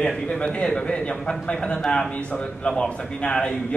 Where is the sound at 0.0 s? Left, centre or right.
Centre.